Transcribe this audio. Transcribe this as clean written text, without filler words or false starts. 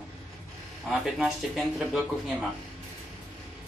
A na 15 pięter bloków nie ma.